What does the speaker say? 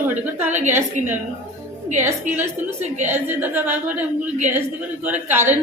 Hot করে তাহলে gas কিনে আনলো। গ্যাস কিনে আসতো, সে গ্যাস যে দাদা বার করে, আমি বলি গ্যাস দেবে করে কারেন্ট।